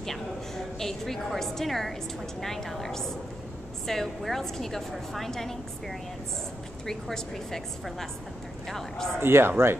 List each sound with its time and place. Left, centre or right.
0.0 s a woman's voice: centre
9.2 s speech: right